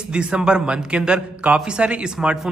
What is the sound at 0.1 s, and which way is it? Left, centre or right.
Speech, right.